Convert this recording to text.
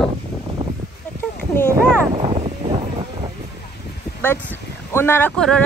But unarakorora.